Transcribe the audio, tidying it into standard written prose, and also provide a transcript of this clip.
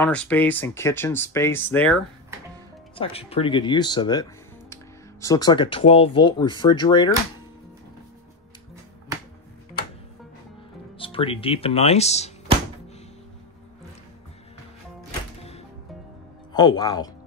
Counter space and kitchen space there. It's actually pretty good use of it. This looks like a 12-volt refrigerator. It's pretty deep and nice. Oh, wow.